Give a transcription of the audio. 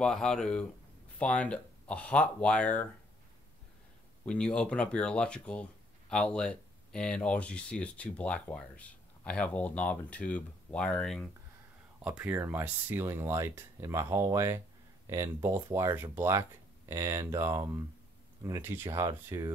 About how to find a hot wire when you open up your electrical outlet and all you see is two black wires. I have old knob and tube wiring up here in my ceiling light in my hallway, and both wires are black, and I'm going to teach you how to